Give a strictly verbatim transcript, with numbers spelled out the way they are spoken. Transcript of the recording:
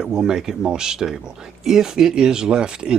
Will make it most stable. If it is left in